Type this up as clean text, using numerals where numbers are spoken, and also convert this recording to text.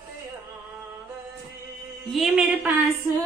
ये मेरे पास।